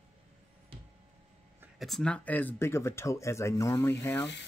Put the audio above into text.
It's not as big of a tote as I normally have.